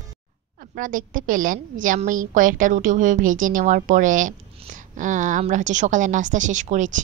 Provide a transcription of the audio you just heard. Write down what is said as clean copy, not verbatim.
আপনারা দেখতে পেলেন যে আমি কয়েকটা রুটি ওভাবে ভেজে নেওয়ার পরে আমরা হচ্ছে সকালে নাস্তা শেষ করেছি।